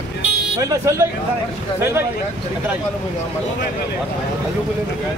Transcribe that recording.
सोहेल भाई, सोहेल भाई, सोहेल भाई।